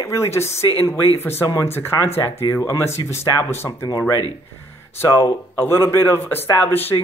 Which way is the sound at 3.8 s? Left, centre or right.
Left.